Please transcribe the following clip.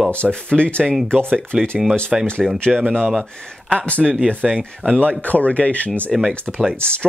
So fluting, Gothic fluting, most famously on German armour, absolutely a thing. And like corrugations, it makes the plates